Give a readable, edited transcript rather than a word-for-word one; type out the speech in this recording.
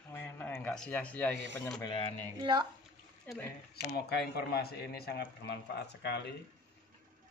Enak, enggak sia-sia iki penyembelihannya iki. Lho. Oke, semoga informasi ini sangat bermanfaat sekali.